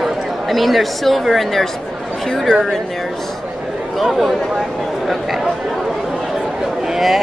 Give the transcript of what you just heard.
I mean, there's silver and there's pewter and there's gold. Okay. Yeah.